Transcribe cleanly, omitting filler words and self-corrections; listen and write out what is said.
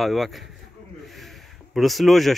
Abi bak. Burası loja.